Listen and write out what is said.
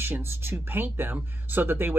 To paint them so that they would